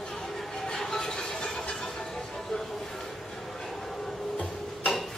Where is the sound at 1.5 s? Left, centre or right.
Centre.